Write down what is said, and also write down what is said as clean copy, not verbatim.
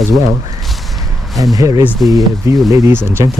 As well. And here is the view, ladies and gentlemen.